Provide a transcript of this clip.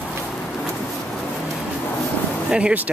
And here's